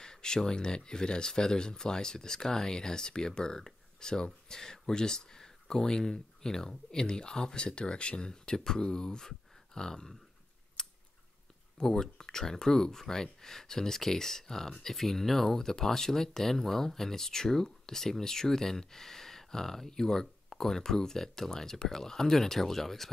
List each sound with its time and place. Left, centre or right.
0.0 s speech: centre
10.8 s scissors: centre
11.8 s speech: centre